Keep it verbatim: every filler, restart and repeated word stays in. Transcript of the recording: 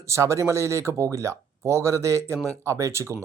ശബരിമലയിലേക്ക് പോകില്ല, പോകരുതേ എന്ന് അപേക്ഷിക്കുന്നു.